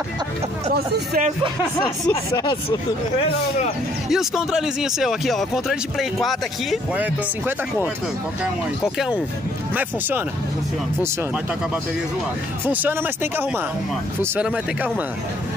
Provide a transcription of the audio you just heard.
Só sucesso. Só sucesso. E os controlezinhos seu aqui, ó. Controle de Play 4 aqui. 50 conto. 50, qualquer um aí. Qualquer um. Mas funciona? Funciona. Funciona. Mas tá com a bateria zoada. Funciona, mas tem que arrumar. Funciona, mas tem que arrumar.